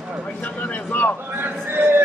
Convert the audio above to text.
ماشاءالله رضا.